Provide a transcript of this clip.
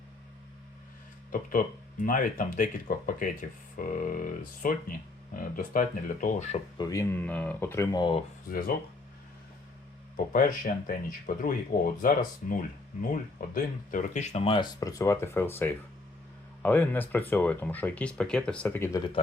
Тобто навіть там декілька пакетів з сотні достатньо для того, щоб він отримував зв'язок по першій антені чи по другій. О, от зараз 0, 0, 1. Теоретично має спрацювати failsafe. Але він не спрацьовує, тому що якісь пакети все-таки долітають.